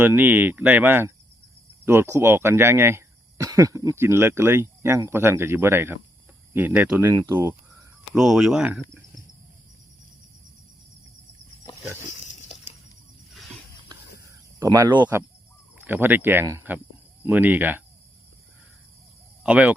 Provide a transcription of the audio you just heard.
นี่ได้มา โดดคุบออกกันยังไง มันกินเลิกกันเลยย่างประสันกับจิบ่ได้ครับ นี่ได้ตัวหนึ่งตัว โลอยู่ว่าครับ ประมาณโลครับ ก็พอได้แกงครับ มื้อนี้ก็ เอาไว้